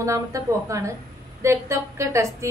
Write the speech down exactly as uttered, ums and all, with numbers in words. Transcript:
മൂന്നാമത്തെ പോക്കാണ്. രക്തമൊക്കെ ടെസ്റ്റ്.